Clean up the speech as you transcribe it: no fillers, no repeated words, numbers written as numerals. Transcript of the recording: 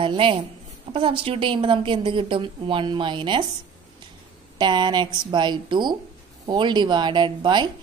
അല്ലേ? അപ്പോൾ സബ്സ്റ്റിറ്റ്യൂട്ട് ചെയ്യുമ്പോൾ നമുക്ക് എന്ത് കിട്ടും? 1 minus tan x by 2 whole divided by.